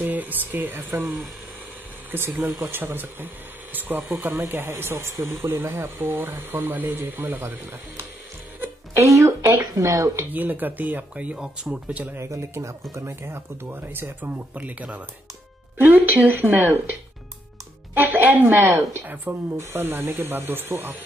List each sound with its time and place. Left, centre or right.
0.0 s speech: right
2.0 s speech: right
4.9 s speech: right
6.0 s a woman's voice: right
8.9 s a woman's voice: right
10.3 s a woman's voice: right
11.3 s speech: centre
11.7 s a woman's voice: right
12.2 s speech: right
14.5 s a woman's voice: right
17.9 s a woman's voice: right
19.5 s speech: right